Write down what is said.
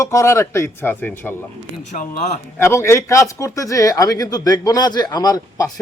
করার একটা ইচ্ছা আছে ইনশাল্লাহ। ইনশাল্লাহ। এবং এই কাজ করতে যেয়ে আমি কিন্তু দেখবো না যে আমার পাশে।